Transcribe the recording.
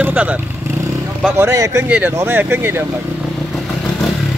Bu kadar. Bak oraya yakın geliyorsun, ona yakın geliyorsun bak.